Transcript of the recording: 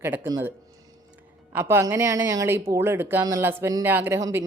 കിടക്കുന്നത്. അപ്പോൾ അങ്ങനെയാണ് ഞങ്ങൾ ഈ പൂൾ എടുക്കുക എന്നുള്ള ഹസ്ബൻഡിന്റെ ആഗ്രഹം. പിന്നെ.